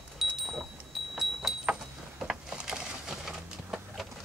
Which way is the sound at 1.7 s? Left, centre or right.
Centre.